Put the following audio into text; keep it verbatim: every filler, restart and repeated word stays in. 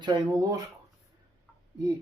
Чайну ложку і.